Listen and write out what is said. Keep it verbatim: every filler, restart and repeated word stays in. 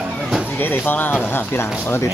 自己地方啦，我同香港邊啊，我哋。